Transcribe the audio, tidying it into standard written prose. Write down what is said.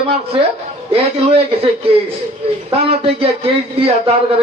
মারছে, এক লয়ে গেছে কেস, থানাতে গিয়ে কেস দিয়া তার।